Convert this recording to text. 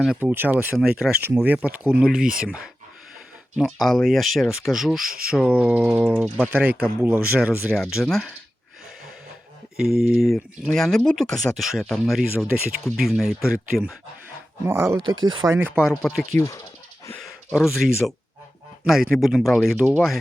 Мене вийшло в найкращому випадку 0,8. Ну, але я ще раз кажу, що батарейка була вже розряджена. І, ну, я не буду казати, що я там нарізав 10 кубів неї перед тим. Ну, але таких файних пару патиків розрізав. Навіть не будемо брати їх до уваги.